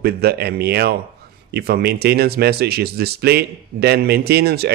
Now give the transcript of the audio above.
with the MEL. If a maintenance message is displayed, then maintenance